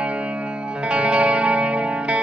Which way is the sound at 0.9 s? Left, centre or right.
Right.